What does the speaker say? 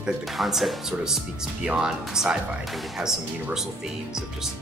The concept sort of speaks beyond sci-fi. I think it has some universal themes of just